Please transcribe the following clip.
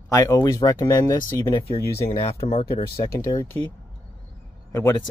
I always recommend this, even if you're using an aftermarket or secondary key. And what it's